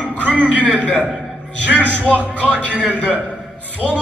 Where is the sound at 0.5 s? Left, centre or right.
Left.